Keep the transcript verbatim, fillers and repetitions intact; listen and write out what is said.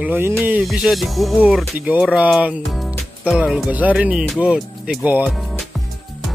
Kalau ini bisa dikubur tiga orang. Terlalu besar ini got. Eh got.